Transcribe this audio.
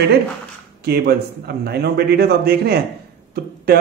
Braided cables. अब nylon braided है तो आप देख रहे हैं तो।